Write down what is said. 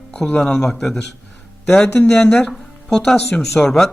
kullanılmaktadır. Değerli dinleyenler, potasyum sorbat.